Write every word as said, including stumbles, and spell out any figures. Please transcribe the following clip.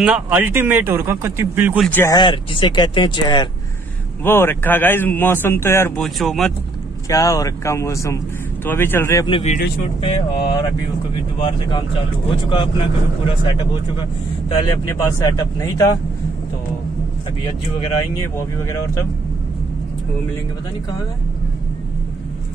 ना अल्टीमेट हो रखा, कति बिल्कुल जहर, जिसे कहते हैं जहर, वो हो रखा गाइस। मौसम तो यार पूछो मत, क्या हो रखा मौसम। तो अभी चल रहे हैं अपने वीडियो शूट पे और अभी कभी दोबारा से काम चालू हो चुका अपना, कभी पूरा सेटअप हो चुका। पहले अपने पास सेटअप नहीं था, तो अभी अज्जू वगैरह आएंगे, वो भी वगैरह और सब वो मिलेंगे, पता नहीं कहाँ गए।